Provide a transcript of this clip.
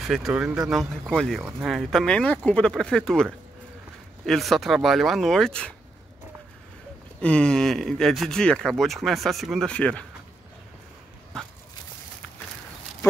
Prefeitura ainda não recolheu, né? E também não é culpa da prefeitura. Eles só trabalham à noite e é de dia, acabou de começar segunda-feira.